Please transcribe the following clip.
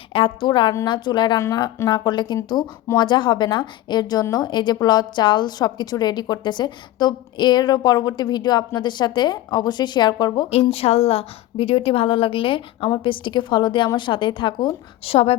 এত রান্না চুলায় রান্না না করলে কিন্তু মজা হবে না। এর জন্য এই যে পোলাও চাল সব কিছু রেডি করতেছে। তো এর পরবর্তী ভিডিও আপনাদের সাথে অবশ্যই শেয়ার করব ইনশাল্লাহ। ভিডিওটি ভালো লাগলে আমার পেজটিকে ফলো দিয়ে আমার সাথেই থাকুন সবাই।